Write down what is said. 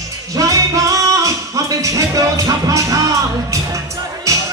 Driver, I'm in don't stop at all.